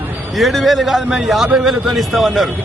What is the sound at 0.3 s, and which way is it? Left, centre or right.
A man's voice, centre.